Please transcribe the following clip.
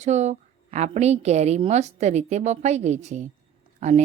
છો, આપણી કેરી મસ્ત રીતે બફાઈ ગઈ છે અને.